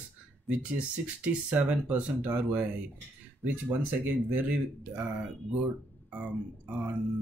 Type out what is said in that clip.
Which is 67% ROI, which once again very good on.